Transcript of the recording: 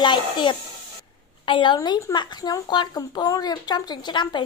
ឡែកទៀត។ ឥឡូវនេះម៉ាក់ខ្ញុំគាត់កំពុងរៀបចំចិញ្ច្រាំ។